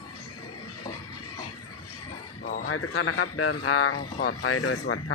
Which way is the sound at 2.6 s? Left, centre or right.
Left.